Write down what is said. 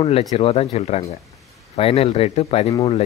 3 லட்ச ரூபா தான் சொல்கிறாங்க. Final rate 13.